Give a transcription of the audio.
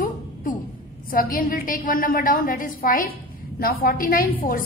2. So again we'll take one number down, that is 5. Now 49 4